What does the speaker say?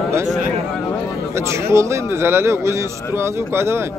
Tushib bo'ldi endi, zalali yo'q, o'zingiz tushib turganingiz yo'q, aytaman.